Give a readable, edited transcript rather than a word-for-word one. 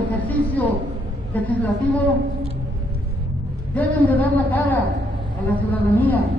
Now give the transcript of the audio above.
Ejercicio legislativo deben de dar la cara a la ciudadanía.